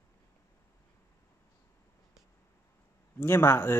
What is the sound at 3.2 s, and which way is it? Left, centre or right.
Speech, left.